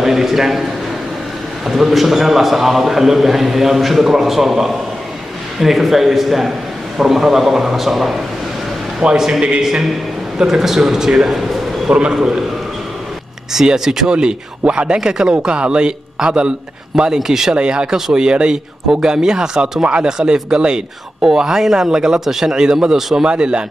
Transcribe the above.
Inay jiraan. Haddaba bulshada reer Laascaanood waxaa loo baahan yahay, ama bulshada gobolka Soolba, inay ka faa'iidaystaan horumarrada gobolka ka socda oo aysan dhegaysan dadka ka soo horjeeda horumarkooda. Siyaasi Joli waxaa dhanka kale uu ka hadlay hadal maalinkii shalay ahaa ka soo yeedhay hogaamiyaha Khaatumo Cali Khaliif Galaydh oo ahaa inaan lagala tashan ciidamada Somaliland.